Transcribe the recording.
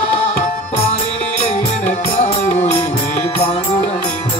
பாரினிலே எனக்காய் உயிரை பாங்குடன்.